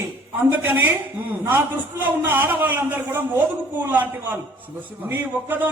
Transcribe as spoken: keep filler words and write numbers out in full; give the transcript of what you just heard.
అందుకని నా దృష్టిలో ఉన్న ఆడవాళ్ళందరూ కూడా మోదుగు పువ్వు లాంటి వాళ్ళు. నీ ఒక్కదా.